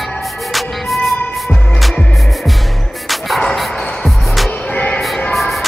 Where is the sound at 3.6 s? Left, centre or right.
Centre.